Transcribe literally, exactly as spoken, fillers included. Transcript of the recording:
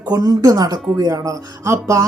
കൊണ്ടു നടക്കുകയാണ്. ആ.